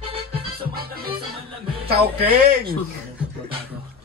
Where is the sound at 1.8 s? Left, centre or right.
Right.